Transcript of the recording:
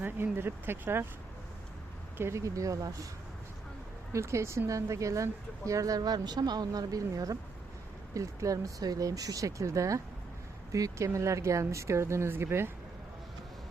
İndirip tekrar geri gidiyorlar. Ülke içinden de gelen yerler varmış ama onları bilmiyorum. Bildiklerimi söyleyeyim şu şekilde. Büyük gemiler gelmiş gördüğünüz gibi.